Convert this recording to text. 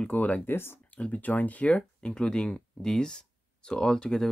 Go like this. It'll be joined here, including these. So all together.